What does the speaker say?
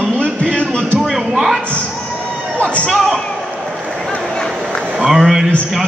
Olympian Latorya Watts? What's up? All right, it's got